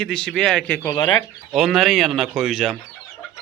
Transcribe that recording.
Dişi bir erkek olarak onların yanına koyacağım.